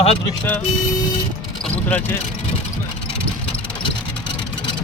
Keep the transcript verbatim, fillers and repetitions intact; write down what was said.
हा दृश्य समुद्राचे.